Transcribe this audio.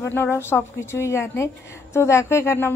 না, ওরা সব কিছুই জানে। তো দেখো এখানে।